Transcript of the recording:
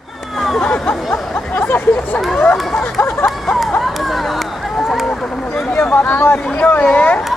Qué bien va tu marido, ¿eh?